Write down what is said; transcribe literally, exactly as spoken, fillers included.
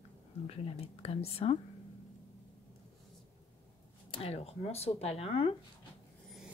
Donc je vais la mettre comme ça. Alors, mon sopalin.